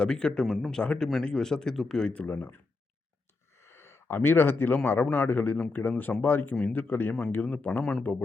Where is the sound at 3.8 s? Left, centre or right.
Left.